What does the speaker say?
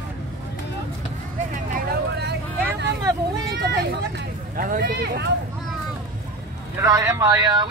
Em mời phụ huynh lên chụp hình luôn. Rồi em mời.